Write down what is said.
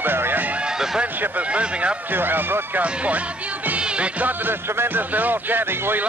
Barrier. The friendship is moving up to our broadcast point. The excitement is tremendous. They're all chanting, "We